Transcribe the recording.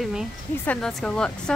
Me. He said, let's go look. So.